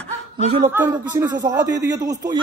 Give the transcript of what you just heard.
मुझे लगता है इनको किसी ने सजा दे दी है दोस्तों। ये।